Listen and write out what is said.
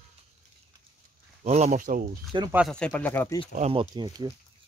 Vamos lá mostrar o urso. Você não passa sempre ali naquela pista? Olha a motinha aqui, ó.